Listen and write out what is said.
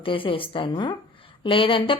తీసేస్తాను. లేదంటే.